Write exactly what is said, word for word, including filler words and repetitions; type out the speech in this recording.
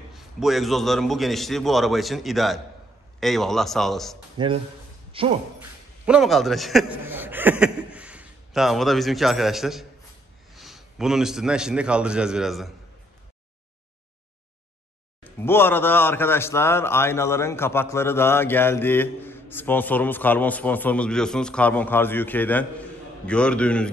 Bu egzozların bu genişliği bu araba için ideal. Eyvallah, sağ olasın. Nerede? Şu mu? Buna mı kaldıracağız? Tamam, bu da bizimki arkadaşlar. Bunun üstünden şimdi kaldıracağız birazdan. Bu arada arkadaşlar, aynaların kapakları da geldi. Sponsorumuz, karbon sponsorumuz biliyorsunuz Carbon Cars U K'den. Gördüğünüz